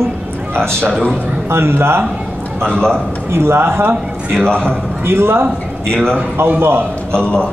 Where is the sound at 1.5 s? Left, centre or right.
Right.